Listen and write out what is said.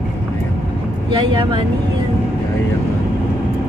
Yayamanin. Yayaman.